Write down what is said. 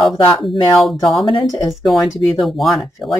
Of that male dominant is going to be the one. I feel like